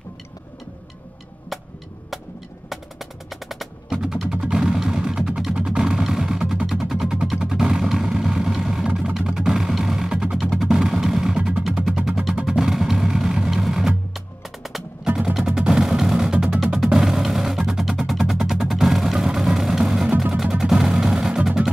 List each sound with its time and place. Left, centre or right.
2.7 s percussion: centre
3.9 s music: centre
10.7 s vehicle: centre
11.3 s music: centre
15.0 s music: centre